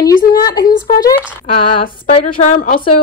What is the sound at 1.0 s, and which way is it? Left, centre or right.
Speech, centre.